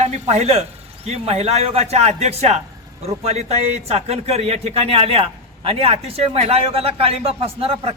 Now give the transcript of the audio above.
आम्ही पाहिलं की महिला आयोगाच्या अध्यक्षा रुपालीताई चाकणकर या ठिकाणी आल्या आणि अतिशय महिला आयोगाला काळिंबा फसणारा.